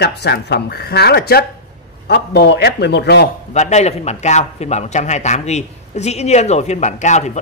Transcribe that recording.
Cặp sản phẩm khá là chất Oppo F11 Pro, và đây là phiên bản cao, phiên bản 128GB. Dĩ nhiên rồi, phiên bản cao thì vẫn